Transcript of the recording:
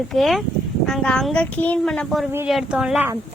இருக்கு. நாங்கள் அங்கே க்ளீன் பண்ணப்போ ஒரு வீடியோ எடுத்தோம்ல.